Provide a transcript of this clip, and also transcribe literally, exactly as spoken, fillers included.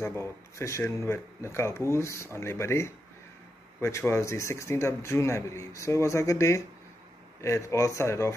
About fishing with the Kalpoos on Labor Day, which was the sixteenth of June, I believe. So it was a good day. It all started off.